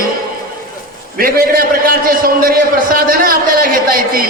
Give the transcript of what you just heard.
वेगवेगळ्या प्रकारचे सौंदर्य प्रसाधन आपल्याला घेता येतील.